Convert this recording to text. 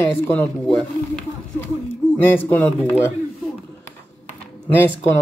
Escono due. Ne escono due. Ne escono.